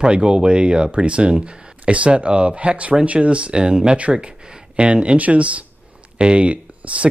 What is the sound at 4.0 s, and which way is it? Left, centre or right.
Speech, right.